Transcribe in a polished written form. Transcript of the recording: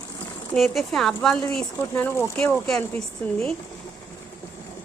నేనైతే ఫ్యాబ్ వాళ్ళు తీసుకుంటున్నాను, ఓకే ఓకే అనిపిస్తుంది.